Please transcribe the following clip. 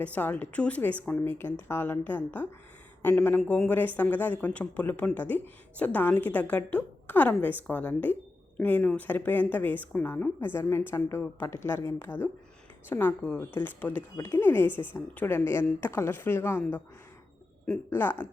Salt చూసి వేసుకోండి, మీకు ఎంత కావాలంటే అంత. అండ్ మనం గోంగూర వేస్తాం కదా, అది కొంచెం పులుపు ఉంటుంది. సో దానికి తగ్గట్టు కారం వేసుకోవాలండి. నేను సరిపోయేంత వేసుకున్నాను, మెజర్మెంట్స్ అంటూ పర్టికులర్గా ఏం కాదు. సో నాకు తెలిసిపోద్ది కాబట్టి నేను వేసేసాను. చూడండి ఎంత కలర్ఫుల్గా ఉందో.